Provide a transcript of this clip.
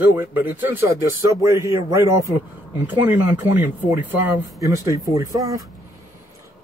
Do it, but it's inside this subway here, right off of on 2920 and 45, Interstate 45.